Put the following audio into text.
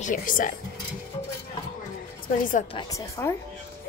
Here, so that's what he's looked like so far.